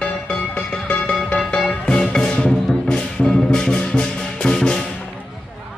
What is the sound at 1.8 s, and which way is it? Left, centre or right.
Music, centre.